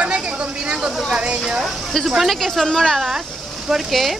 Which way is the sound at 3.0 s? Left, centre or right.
Centre.